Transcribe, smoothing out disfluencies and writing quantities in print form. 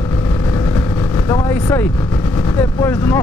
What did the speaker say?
Então é isso aí. Depois do nosso